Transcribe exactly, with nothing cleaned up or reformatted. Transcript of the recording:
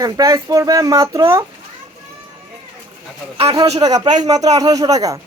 Price পড়বে মাত্র আঠারোশো টাকা, প্রাইস মাত্র আঠারোশো টাকা।